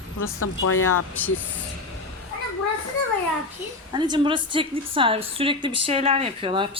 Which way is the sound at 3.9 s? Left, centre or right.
Centre.